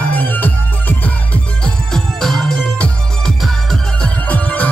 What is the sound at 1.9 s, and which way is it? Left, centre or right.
Music, centre.